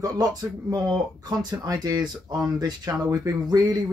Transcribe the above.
Got lots of more content ideas on this channel. We've been really,